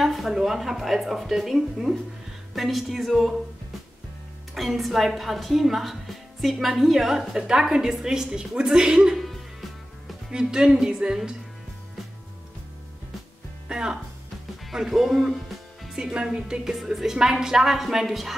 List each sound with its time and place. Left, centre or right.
0.0 s a woman's voice: centre
4.6 s a woman's voice: centre
10.3 s a woman's voice: centre
13.7 s music: centre
16.0 s a woman's voice: centre